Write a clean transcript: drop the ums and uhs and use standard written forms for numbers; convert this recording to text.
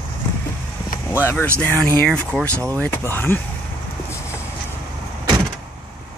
Levers down here, of course, all the way at the bottom.